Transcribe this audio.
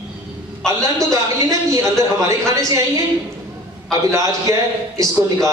अल्लाह ने तो दाखिल ही ना की, अंदर हमारे खाने से आई है। अब इलाज क्या है? इसको निकाल।